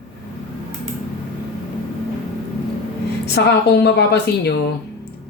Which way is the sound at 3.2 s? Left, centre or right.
Left.